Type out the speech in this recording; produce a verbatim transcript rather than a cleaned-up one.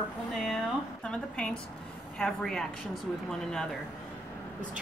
Purple now. Some of the paints have reactions with one another. This